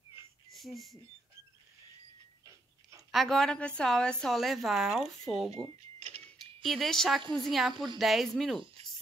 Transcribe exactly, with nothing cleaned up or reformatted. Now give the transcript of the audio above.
Agora, pessoal, é só levar ao fogo e deixar cozinhar por dez minutos.